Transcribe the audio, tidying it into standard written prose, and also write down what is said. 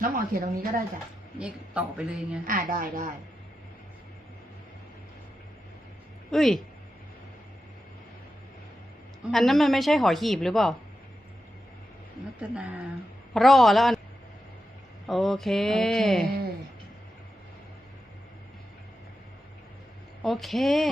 น้องหมอเขียนตรงนี้ก็ได้จ้ะ นี่ต่อไปเลยไง ได้ได้ อุ้ย อันนั้นมันไม่ใช่หอหีบหรือเปล่า รัตนา รอแล้วอัน โอเค โอเค โอเค